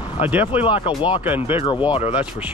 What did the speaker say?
I definitely like a Waka in bigger water, that's for sure.